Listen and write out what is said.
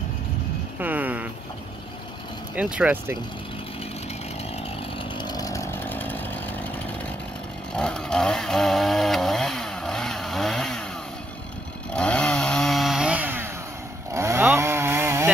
Interesting. Oh,